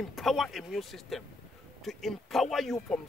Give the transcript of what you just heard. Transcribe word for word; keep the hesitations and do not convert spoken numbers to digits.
Empower immune system, to empower you from.